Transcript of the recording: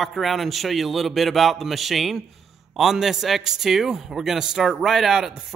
Walk around and show you a little bit about the machine. On this X2, we're going to start right out at the